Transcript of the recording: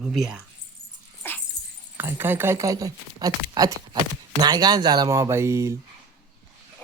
रुबिया, काय काय काय काय काय? आत आत आत नाही काय झाला मोबाईल.